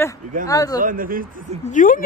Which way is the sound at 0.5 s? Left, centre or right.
Centre.